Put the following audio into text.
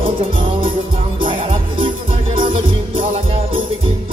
Kayarak.